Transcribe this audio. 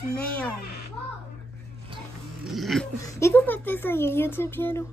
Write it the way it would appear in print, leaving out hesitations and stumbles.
Ma'am. You can put this on your YouTube channel.